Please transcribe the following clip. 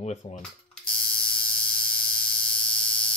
With one.